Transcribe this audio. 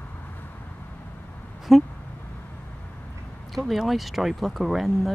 Got the eye stripe like a wren though.